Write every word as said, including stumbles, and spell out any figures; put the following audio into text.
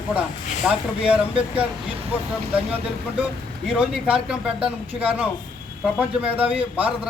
కూడా doctor BR Ambedkar youth force తరఫున ధన్యవాదాలు తెలుపుకుంటూ, ఈ రోజు ఈ కార్యక్రమం పెట్టడానికి ముఖ్య కారణం ప్రపంచ మేధావి, భారత.